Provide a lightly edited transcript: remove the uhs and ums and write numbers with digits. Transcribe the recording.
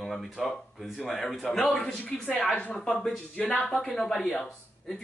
Don't let me talk? Because it seems like every time. No, because you keep saying, I just want to fuck bitches. You're not fucking nobody else. If